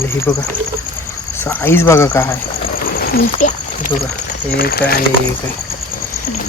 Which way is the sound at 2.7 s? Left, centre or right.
Left.